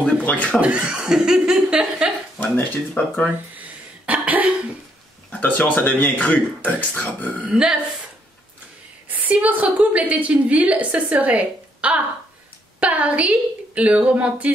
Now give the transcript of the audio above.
Des programmes. On va en acheter du popcorn. Attention, ça devient cru. Extra beurre. 9. Si votre couple était une ville, ce serait A. Paris, le romantisme.